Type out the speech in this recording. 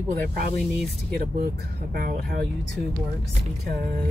People that probably needs to get a book about how YouTube works, because